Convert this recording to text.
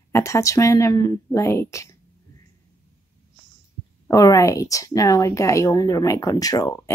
Attachment, I'm like, all right, now I got you under my control.